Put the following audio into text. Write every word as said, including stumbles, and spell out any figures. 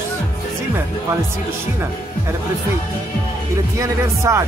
Zimmer, falecido China, era prefeito. Ele tinha aniversário.